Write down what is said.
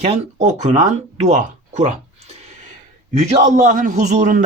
Okunan dua, Kur'an. Yüce Allah'ın huzurunda.